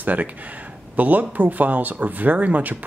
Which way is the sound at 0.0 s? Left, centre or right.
Right.